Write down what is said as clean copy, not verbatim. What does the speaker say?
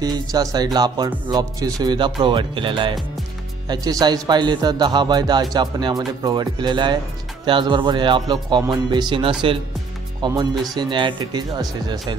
च्या साईडला आपण लॉफ्टची सुविधा प्रोव्हाइड केलेला आहे. याची साईज पाहिली तर 10 बाय 10ची आपण यामध्ये प्रोव्हाइड केलेलं आहे. त्याचबरोबर हे आपलं कॉमन बेसिन असेल. Common basin as it is असेच असेल.